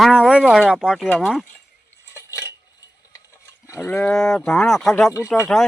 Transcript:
ધાણા વાવ્યા છે આ પાટિયામાં, એટલે ધાણા ખાધા પૂરતા થાય.